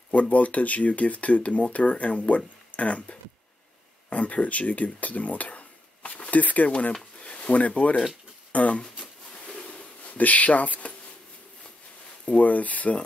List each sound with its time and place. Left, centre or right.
0.1 s speech: left
7.2 s a sound: left
8.5 s speech: left
9.0 s a sound: left
10.0 s speech: left
12.4 s speech: left